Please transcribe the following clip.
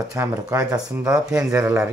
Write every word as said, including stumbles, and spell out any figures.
Təmir qaydasında pəncərələri.